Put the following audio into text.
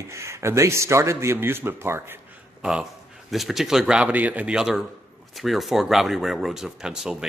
And they started the amusement park, this particular gravity and the other 3 or 4 gravity railroads of Pennsylvania.